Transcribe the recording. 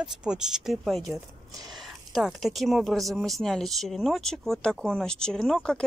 Почечка и пойдет. Так, таким образом мы сняли череночек. Вот такой у нас черенок, как